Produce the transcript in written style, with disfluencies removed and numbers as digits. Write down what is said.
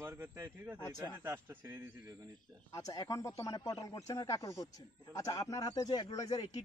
ব্যবহার করতে হয়, ঠিক আছে, এখানে চাষটা ছেড়ে দিয়েছি বেগুনের চাষ। আচ্ছা, এখন বর্তমানে পটল করছেন আর কাঁকরোল করছেন। আচ্ছা, আপনার হাতে যে অ্যাগ্রোলাইজার 80।